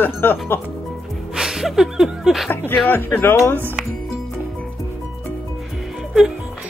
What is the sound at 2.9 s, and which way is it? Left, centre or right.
Speech, left.